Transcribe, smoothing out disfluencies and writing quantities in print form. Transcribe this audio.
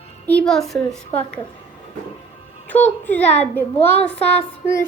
İyi basınız bakın. Çok güzel bir Brawl Stars'mış.